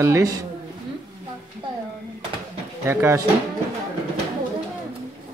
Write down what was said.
41 81।